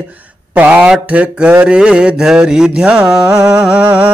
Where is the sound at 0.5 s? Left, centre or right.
Right.